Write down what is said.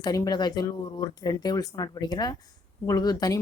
தனி மிளகாய் தூள் ஒரு 2 table spoon add பண்ணிக்கிறேன். உங்களுக்கு தனி.